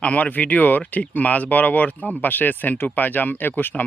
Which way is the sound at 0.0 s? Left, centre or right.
Left.